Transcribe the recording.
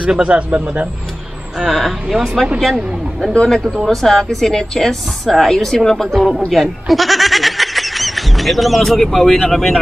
Ka ba sa husband mo, madam? Yung husband ko dyan, nandoon nagtuturo sa KCNHS. Ayusin mo lang pagturo mo dyan. Ito na mga suki, pauwi na kami.